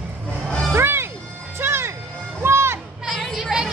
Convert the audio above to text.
3, 2, 1.